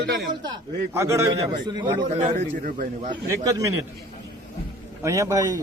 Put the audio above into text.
આગળ આવી જાઓ. એક જ મિનિટ. અહીંયા ભાઈ.